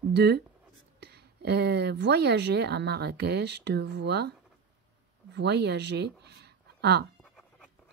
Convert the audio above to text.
De voyager à Marrakech, de voyager à.